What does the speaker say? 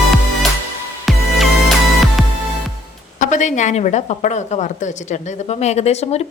അപ്പോൾ ഇത് ഞാനിവിടെ പപ്പടമൊക്കെ വറുത്ത് വെച്ചിട്ടുണ്ട്. ഇതിപ്പം ഏകദേശം ഒരു